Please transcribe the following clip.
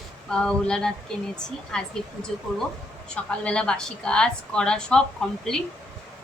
বাবা ভোলানাথকে এনেছি, আজকে পুজো করব। সকালবেলা বাসি কাজ করা সব কমপ্লিট।